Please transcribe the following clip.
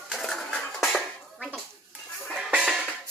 110.